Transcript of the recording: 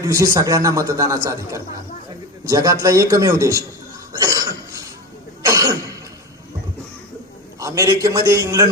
दिवशी सगळ्यांना मतदानाचा अधिकार मिळाला. जगातला एकमेव देश. अमेरिकेमध्ये, इंग्लंड.